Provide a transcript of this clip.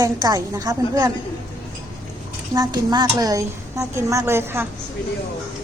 งไก่นะคะเพื่อนๆ น่ากินมากเลย น่ากินมากเลยค่ะ